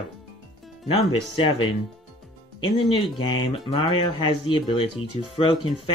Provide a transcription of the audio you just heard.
Number 7. In the new game, Mario has the ability to throw confetti.